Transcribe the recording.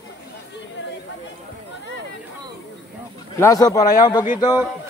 Lazo para allá un poquito.